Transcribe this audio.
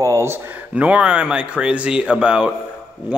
Walls, nor am I crazy about